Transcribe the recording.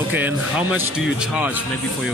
Okay, and how much do you charge maybe for your